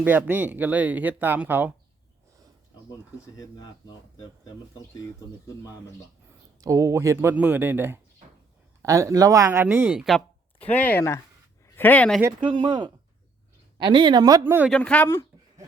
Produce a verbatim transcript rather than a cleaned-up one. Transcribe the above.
แบบนี้ก็เลยเฮ็ดตามเขา เอาเบิ่งคือสิเฮ็ดยากเนาะแต่แต่มันต้องตีตัวนี้ขึ้นมาแมันบ่ โอ้เฮ็ดหมดมือได้เด้ อันระหว่างอันนี้กับแคร่นะ แคร่นะเฮ็ดครึ่งมือ อันนี้นะหมดมือจนค่ำ